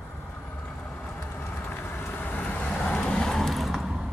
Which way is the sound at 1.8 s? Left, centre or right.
Left.